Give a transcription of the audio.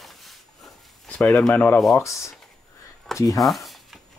Spiderman वाला box, जी हाँ।